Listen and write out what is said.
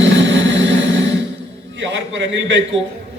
ಯಾರ ಪರ ನಿಲ್ಬೇಕು?